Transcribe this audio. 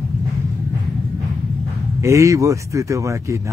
এই বস্তু তোমাকে।